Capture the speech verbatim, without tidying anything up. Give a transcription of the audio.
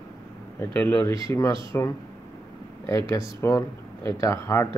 এটা হলো ঋষি মাশরুম এক স্পুন, এটা হার্ট।